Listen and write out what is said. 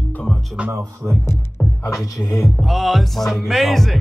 Come out your mouth, flick. I'll get you hit. Oh, this is amazing.